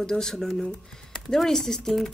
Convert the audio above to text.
For those who don't know, there is this thing.